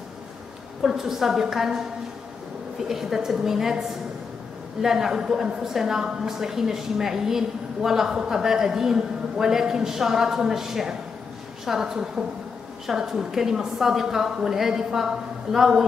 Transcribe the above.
قلت سابقا في إحدى التدوينات: لا نعد أنفسنا مصلحين اجتماعيين ولا خطباء دين، ولكن شارتنا الشعر، شارة الحب، شارة الكلمة الصادقة والهادفة. لا.